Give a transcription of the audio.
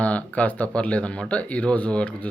కాస్త పర్లేదన్నమాట. ఈరోజు వరకు.